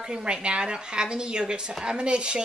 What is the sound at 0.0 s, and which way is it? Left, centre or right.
A woman's voice, right.